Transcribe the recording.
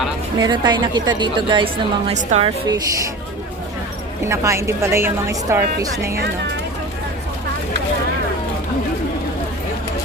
Meron tayong nakita dito, guys, ng mga starfish. Kinakain din pala yung mga starfish na yan, oh.